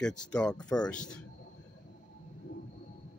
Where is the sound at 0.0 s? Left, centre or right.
Centre.